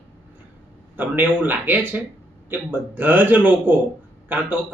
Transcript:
તમને એવું લાગે છે કે બધા જ લોકો કાં તો